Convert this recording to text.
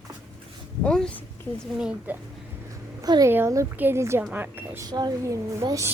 18 miydi? Parayı alıp geleceğim arkadaşlar. 25.